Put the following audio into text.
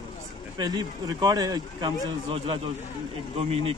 पहली रिकॉर्ड है कम से जोजिला जो 1-2 महीने।